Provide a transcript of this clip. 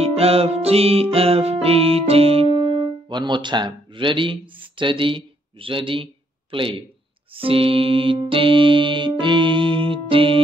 F, G, F, E, D. One more time. Ready, steady, ready, play. C, D, E, D.